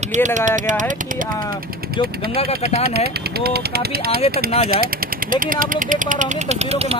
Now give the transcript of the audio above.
लिए लगाया गया है कि जो गंगा का कटान है वो काफ़ी आगे तक ना जाए। लेकिन आप लोग देख पा रहे होंगे तस्वीरों के।